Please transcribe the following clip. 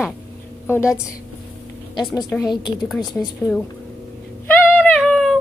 Oh, that's Mr. Hanky the Christmas Poo. Oh no!